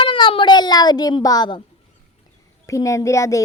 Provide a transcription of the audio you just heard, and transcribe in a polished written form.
നമ്മുടെ എല്ലാവരുടെയും ഭാവം. പിന്നെ എന്തിനാ?